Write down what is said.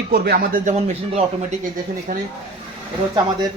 করবে। আমাদের যেমন মেশিনগুলো অটোমেটিক, এই দেখেন এখানে এটা হচ্ছে আমাদের।